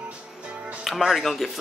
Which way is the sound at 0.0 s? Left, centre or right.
Centre.